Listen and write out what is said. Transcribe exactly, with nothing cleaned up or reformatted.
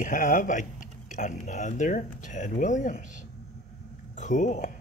Have I, another Ted Williams. Cool.